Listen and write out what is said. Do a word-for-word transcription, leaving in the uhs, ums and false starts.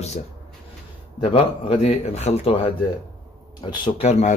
بزاف. دابا غادي نخلطوا هاد هاد السكر مع.